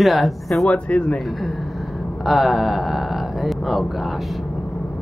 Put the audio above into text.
Yes. And what's his name? Oh gosh.